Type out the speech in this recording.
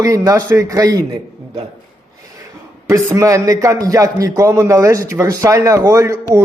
Нашої країни. Да. Письменникам, як нікому, належить вирішальна роль у